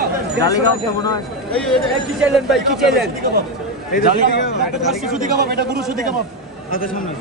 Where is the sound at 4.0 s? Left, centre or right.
Left.